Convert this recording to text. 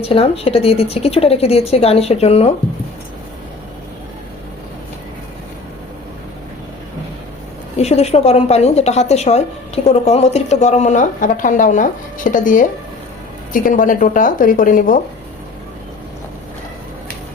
ছিলাম সেটা দিয়ে দিচ্ছি, কিছুটা রেখে দিয়েছি গার্নিশের জন্য। ঈষদুষ্ণ গরম পানি, যেটা হাতে সয় ঠিক ওরকম, অতিরিক্ত গরমও না আবার ঠান্ডাও না, সেটা দিয়ে চিকেন বনের ডোটা তৈরি করে নিব।